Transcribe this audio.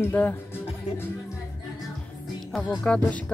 Da. Avocado și.